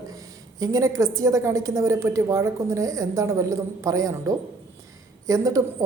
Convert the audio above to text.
ഇങ്ങനെ ക്രിസ്തീയത കാണിക്കുന്നവരെ പറ്റി വാഴക്കുന്നിന് എന്താണ് വല്ലതും പറയാനുണ്ടോ? എന്നിട്ടും.